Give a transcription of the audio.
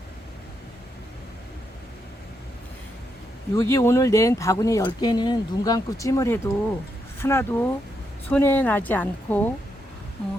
여기 오늘 낸 바구니 10개는 눈 감고 찜을 해도 하나도 손해 나지 않고.